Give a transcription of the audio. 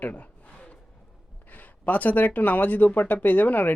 5 হাতের একটা নামাজি দোপাট্টা পেয়ে যাবেন। আর